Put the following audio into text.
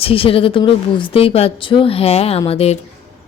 সেটা তো তোমরা বুঝতেই পারছো। হ্যাঁ, আমাদের।